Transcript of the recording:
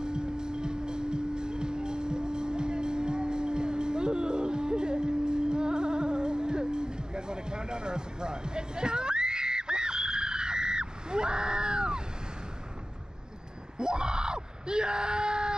You guys want a countdown or a surprise? Wow! Wow! Yeah!